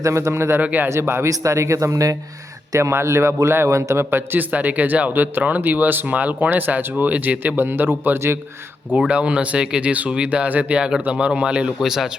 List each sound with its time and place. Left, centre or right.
0.0 s speech: right
0.6 s speech: right
0.9 s speech: right
1.3 s speech: right
2.7 s speech: right
9.0 s speech: centre